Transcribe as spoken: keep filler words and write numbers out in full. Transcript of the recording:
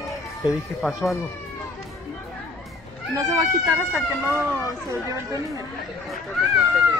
Te dije, pasó algo. No se va a quitar hasta que no se lleve el niño.